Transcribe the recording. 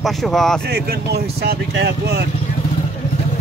Pra churrasco. Ei, quando morre sábado, enterra quando?